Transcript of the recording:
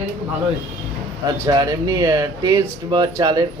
খুব ভালো হয়েছে। আচ্ছা, আর এমনি টেস্ট বা চালের?